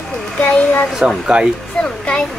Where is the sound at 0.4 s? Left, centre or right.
Left.